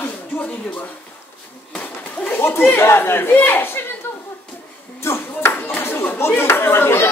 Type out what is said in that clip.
Отут. Да. Отут.